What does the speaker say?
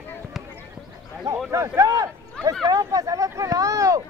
Esteban, pasa al otro lado.